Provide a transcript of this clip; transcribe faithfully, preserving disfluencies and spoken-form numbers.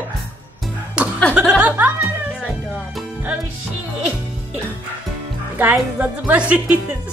Oh shit. Guys, it's not supposed to be this.